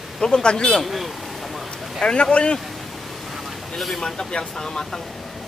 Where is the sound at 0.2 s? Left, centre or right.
Left.